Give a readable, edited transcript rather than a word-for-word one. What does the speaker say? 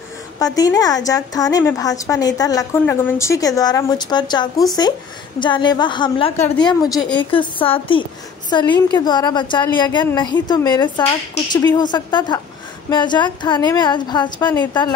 पति ने अजाक थाने में भाजपा नेता लखन रघुवंशी के द्वारा मुझ पर चाकू से जानलेवा हमला कर दिया। मुझे एक साथी सलीम के द्वारा बचा लिया गया, नहीं तो मेरे साथ कुछ भी हो सकता था। मैं अजाक थाने में आज भाजपा नेता।